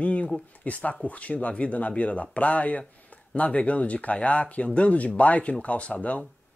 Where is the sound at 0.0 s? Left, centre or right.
Left.